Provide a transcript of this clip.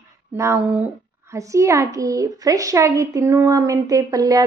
ನಾವು ಹಸಿಯಾಗಿ ಫ್ರೆಶ್ ಆಗಿ ತಿನ್ನುವ ಮೆಂತ್ಯ ಪಲ್ಯ.